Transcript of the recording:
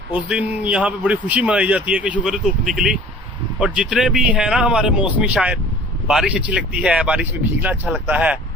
उस दिन यहाँ पे बड़ी खुशी मनाई जाती है कि शुक्र है धूप निकली। और जितने भी हैं ना हमारे मौसमी शायर, बारिश अच्छी लगती है, बारिश में भीगना अच्छा लगता है।